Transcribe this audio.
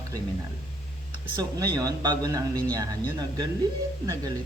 Kriminal. So ngayon, bago na ang linyahan nyo na galit na galit.